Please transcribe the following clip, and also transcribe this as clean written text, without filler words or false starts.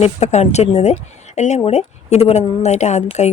ഇപ്പോൾ കാണിച്ചിരുന്നത്. എല്ലാം കൂടെ ഇതുപോലെ നന്നായിട്ട് ആദ്യം കൈ